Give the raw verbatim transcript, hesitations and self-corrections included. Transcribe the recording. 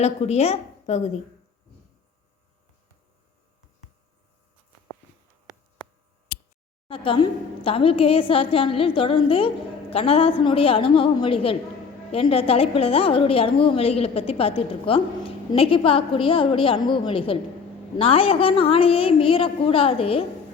சொல்லக்கூடிய பகுதி. வணக்கம். தமிழ் கேஎஸ்ஆர் சேனலில் தொடர்ந்து கண்ணதாசனுடைய அனுபவ மொழிகள் என்ற தலைப்பில் தான் அவருடைய அனுபவ மொழிகளை பற்றி பார்த்துட்ருக்கோம். இன்றைக்கி பார்க்கக்கூடிய அவருடைய அனுபவ மொழிகள்: நாயகன் ஆணையை மீறக்கூடாது.